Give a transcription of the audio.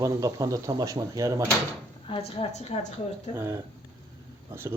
Sobanın kapağını da tam açmadık. Yarım açtık. Acık açık acık örtü. He. Nasıl?